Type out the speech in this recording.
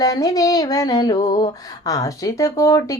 దీవెనలు ఆశ్రిత కోటి.